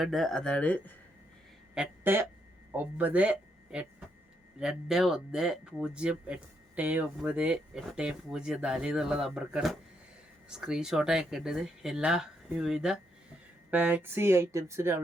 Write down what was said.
അതാണ് 8921089804 എന്നുള്ള നമ്പർക്കാണ് സ്ക്രീൻഷോട്ട് അയക്കേണ്ടത്. എല്ലാ വിവിധ മാക്സി ഐറ്റംസിനും.